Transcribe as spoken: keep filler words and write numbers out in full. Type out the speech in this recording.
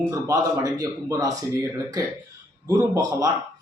மூன்று பாதம் அடங்கிய கும்பராசி நேயர்களுக்கு குரு பகவான்.